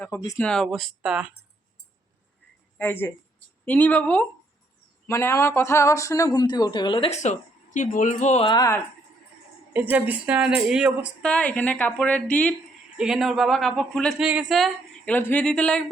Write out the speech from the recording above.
দেখো বিছানার অবস্থা। এই যে ইনি বাবু মানে আমার কথা আওয়াজ শুনে ঘুম থেকে উঠে গেল, দেখছো কি বলবো আর। এই যে বিছানার এই অবস্থা, এখানে কাপড়ের ডিপ, এখানে ওর বাবা কাপড় খুলে ধুয়ে গেছে, এগুলো ধুয়ে দিতে লাগবে।